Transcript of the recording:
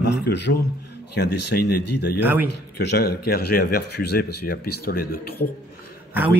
Marque jaune, qui est un dessin inédit d'ailleurs, que Jacques Hergé avait refusé parce qu'il y a un pistolet de trop. Ah oui.